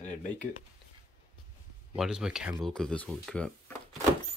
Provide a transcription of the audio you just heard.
I didn't make it. Why does my camera look like this? Holy crap.